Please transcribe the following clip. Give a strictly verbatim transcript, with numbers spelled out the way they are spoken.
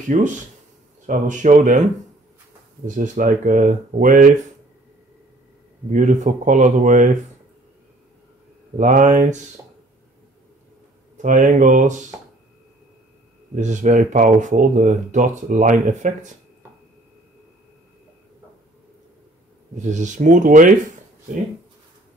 Use. So I will show them. This is like a wave, beautiful colored wave, lines, triangles. This is very powerful, the dot line effect. This is a smooth wave, see?